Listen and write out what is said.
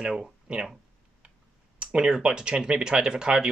Know, when you're about to change, maybe try a different card, you